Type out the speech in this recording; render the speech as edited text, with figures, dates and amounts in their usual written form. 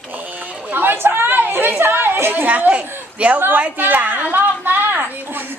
ไม่ใช่ ไม่ใช่ ไม่ใช่ เดี๋ยวไว้ทีหลัง รอบหน้า มีคน